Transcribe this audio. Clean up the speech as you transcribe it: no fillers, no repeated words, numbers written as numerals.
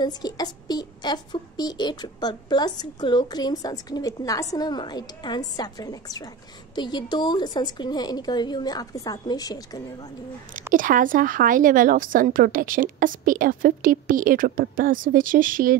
की SPF PA++ glow cream sunscreen with niacinamide and saffron extract. तो ये दो सनस्क्रीन है, इनका रिव्यू मैं आपके साथ में शेयर करने वाली हूँ। It has a high level of sun protection SPF 50 PA++ which shield।